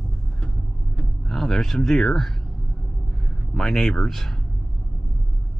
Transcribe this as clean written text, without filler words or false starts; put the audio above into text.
Oh, there's some deer. My neighbors.